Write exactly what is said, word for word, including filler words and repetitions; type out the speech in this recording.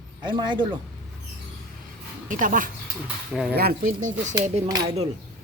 Ayun mga idol, oh. Kita ba? Yan, yan. Yan, point nine seven mga idol.